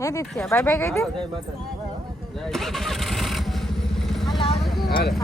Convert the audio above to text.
હે Ditya, bye bye કહી દે.